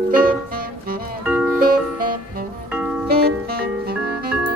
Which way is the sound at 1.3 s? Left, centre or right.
Centre.